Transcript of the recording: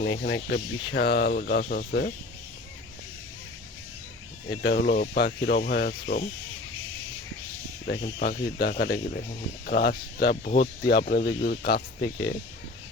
এখানে একটা বিশাল গাছ আছে, এটা হলো পাখির অভয়াশ্রম। দেখেন পাখির ডাকাডাকি, দেখেন গাছটা ভর্তি। আপনাদের কাছ থেকে।